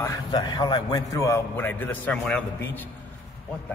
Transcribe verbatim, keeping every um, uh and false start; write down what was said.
The hell I went through uh, when I did the ceremony on the beach. What the